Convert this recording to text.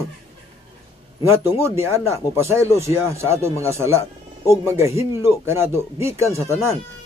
Nga tungod ni ana mopasaylo siya sa atong mga sala ug magahinlo kanato gikan sa tanan.